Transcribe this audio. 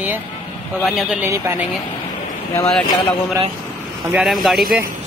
है, कोई बात नहीं, हम तो ले नहीं पहनेंगे। ये हमारा टकला घूम रहा है, हम जा रहे हैं हम गाड़ी पे।